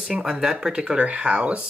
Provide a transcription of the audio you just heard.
On that particular house.